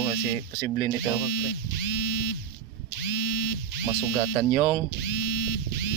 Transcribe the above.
Kasi posible nito masugatan yung.